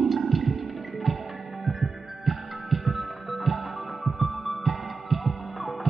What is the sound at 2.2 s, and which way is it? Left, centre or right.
Music, centre.